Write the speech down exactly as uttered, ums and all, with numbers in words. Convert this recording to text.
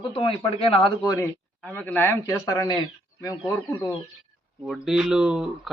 ప్రభుత్వం ఇప్పటికైనా ఆదుకొని ఆమెకు న్యాయం చేస్తారని మేము కోరుకుంటూ. వడ్డీలు.